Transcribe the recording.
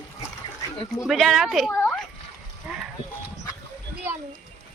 બીજા નથી.